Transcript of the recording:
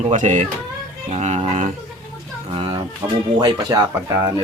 Ko kasi na mabubuhay pa siya pagka.